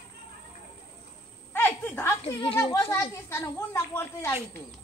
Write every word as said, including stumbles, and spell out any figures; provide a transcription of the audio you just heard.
এই তুই ধাপছি বসে আছিস কেন? গুন্ডা পড়তে যাবি তুই।